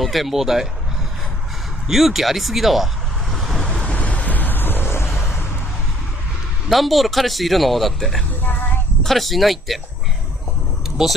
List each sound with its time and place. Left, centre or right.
0.0 s speech: centre
1.9 s speech: centre
3.8 s vehicle: left
6.7 s speech: centre
11.0 s speech: centre